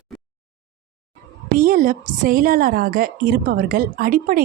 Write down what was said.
PLF செயலாளராக இருப்பவர்கள் அடிப்படை.